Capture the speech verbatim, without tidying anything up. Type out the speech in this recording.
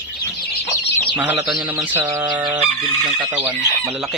Mahalata nyo naman sa build ng katawan, malalaki.